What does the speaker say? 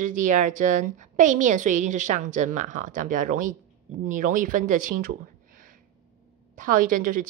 第二针，背面，所以一定是上针嘛，哈，这样比较容易，你容易分得清楚。套一针就是。